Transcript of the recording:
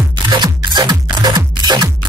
(no speech)